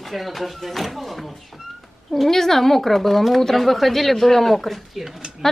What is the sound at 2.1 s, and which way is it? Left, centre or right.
Speech, centre.